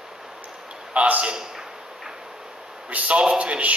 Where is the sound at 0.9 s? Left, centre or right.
Right.